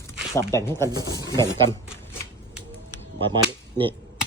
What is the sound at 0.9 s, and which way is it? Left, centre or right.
Speech, centre.